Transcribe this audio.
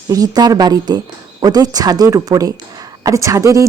রীতার বাড়িতে, ওদের ছাদের উপরে। আর ছাদের এই